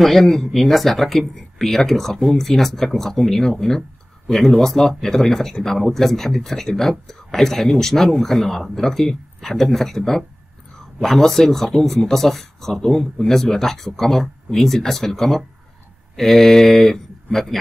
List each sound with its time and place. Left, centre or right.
0.0 s speech: centre